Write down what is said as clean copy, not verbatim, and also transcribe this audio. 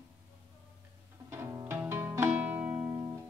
(no speech)